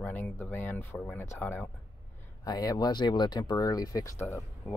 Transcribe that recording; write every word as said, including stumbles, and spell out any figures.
Running the van for when it's hot out. I was able to temporarily fix the